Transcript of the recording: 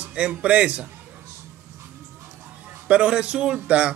Empresas. Pero resulta